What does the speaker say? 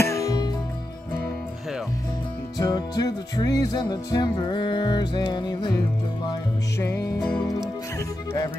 Hell. He took to the trees and the timbers, and he lived a life of shame. Every